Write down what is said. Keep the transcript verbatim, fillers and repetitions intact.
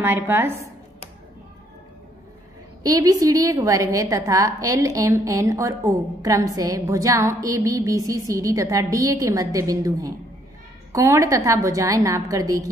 हमारे पास A B C D एक वर्ग है तथा L M N और ओ क्रमशः भुजाओं A B B C C D तथा डी ए के मध्य बिंदु हैं। कोण तथा भुजाएं नाप कर देखिए।